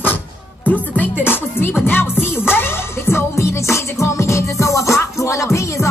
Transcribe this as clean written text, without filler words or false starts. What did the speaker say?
Used to think that it was me, but now I see you ready. They told me to change and call me names, and so I popped one. Opinions.